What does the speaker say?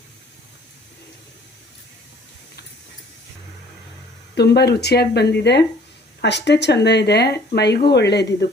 ತುಂಬ ರುಚಿಯಾಗಿ ಬಂದಿದೆ, ಅಷ್ಟೇ ಚೆಂದ ಇದೆ, ಮೈಗೂ ಒಳ್ಳೇದಿದು.